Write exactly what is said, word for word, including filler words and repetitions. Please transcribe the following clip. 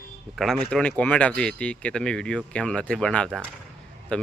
ઘણા મિત્રોની કોમેન્ટ આવતી હતી કે તમે વિડીયો કેમ નથી બનાવતા. તો.